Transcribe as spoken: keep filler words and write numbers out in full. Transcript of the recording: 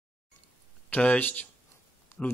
Cześć.